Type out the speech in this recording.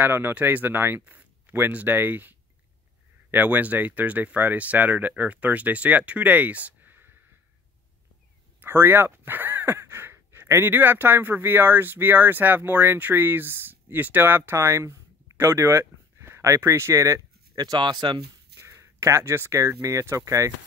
I don't know. Today's the 9th, Wednesday. Yeah, Wednesday, Thursday, Friday, Saturday, or Thursday. So you got 2 days. Hurry up. And you do have time for VRs. VRs have more entries. You still have time. Go do it. I appreciate it. It's awesome. Cat just scared me. It's okay.